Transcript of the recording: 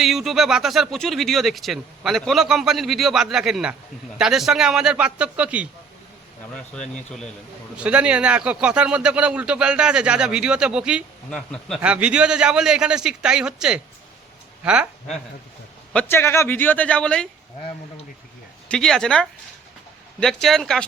ইউটিউবে বাতাসার প্রচুর ভিডিও দেখছেন, মানে কোনো কোম্পানির ভিডিও বাদ রাখেন না। তাদের সঙ্গে আমাদের পার্থক্য কি? আপনারা সোজা নিয়ে চলে এলেন। সোজা নিয়ে না, কথার মধ্যে কোনো উল্টো পাল্টা আছে? যা যা ভিডিওতে বকি। না না না। হ্যাঁ, ভিডিওতে যা বলি এখানে ঠিক তাই হচ্ছে। হ্যাঁ। হ্যাঁ হ্যাঁ। হচ্ছে কাকা, ভিডিওতে যা বলেই। হ্যাঁ, মোটামুটি ঠিকই আছে। ঠিকই আছে না? দেখছেন।